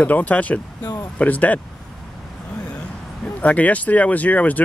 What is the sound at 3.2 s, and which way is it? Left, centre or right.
Speech, left.